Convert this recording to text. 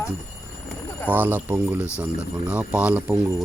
పాల పొంగుల సందర్భంగా పాల పొంగు.